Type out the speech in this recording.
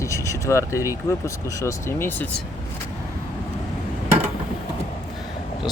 2004 рік випуску, шостий місяць.